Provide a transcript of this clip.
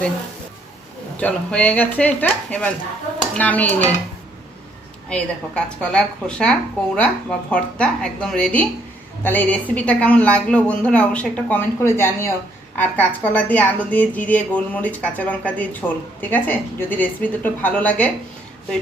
চলো হয়ে গেছে এটা, এবার নামিয়ে নিই। এই দেখো কাঁচকলার খোসা কৌড়া বা ভর্তা একদম রেডি। তাহলে এই রেসিপিটা কেমন লাগলো বন্ধুরা অবশ্যই একটা কমেন্ট করে জানিও। আর কাঁচকলা দিয়ে আলু দিয়ে জিরে গোলমরিচ কাঁচা লঙ্কা দিয়ে ঝোল, ঠিক আছে? যদি রেসিপি দুটো ভালো লাগে তো।